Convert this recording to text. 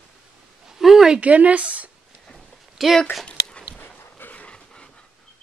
Oh my goodness. Duke.